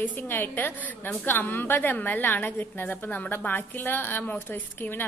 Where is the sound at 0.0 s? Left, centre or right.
Left.